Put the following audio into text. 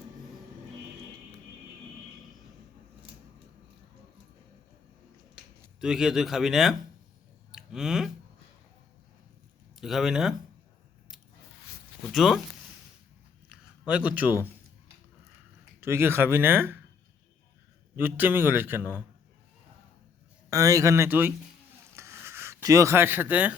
তুই কি তুই খাবি না? হুম, তুই খাবি না? কুচু, ওই কুচু, তুই কি খাবি না? জুচ্চামি করিস কেন? এখানে তুইও খাস সাথে।